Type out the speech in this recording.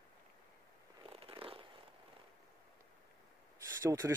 Still to